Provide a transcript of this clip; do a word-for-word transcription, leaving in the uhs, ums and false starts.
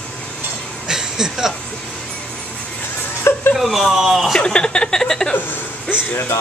Come on! Stand.